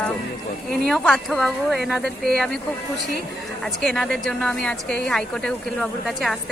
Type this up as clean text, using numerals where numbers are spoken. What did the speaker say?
ইনিও পার্থবাবু, এনাদের পেয়ে আমি খুব খুশি। আজকে এনাদের জন্য আমি আজকে এই হাইকোর্টে উকিলবাবুর কাছে আসতে।